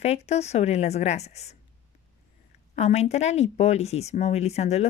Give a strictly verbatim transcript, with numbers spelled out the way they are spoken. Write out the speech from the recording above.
Efectos sobre las grasas. Aumenta la lipólisis, movilizando los